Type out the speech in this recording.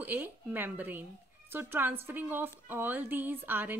A membrane. So transferring of all these RNA.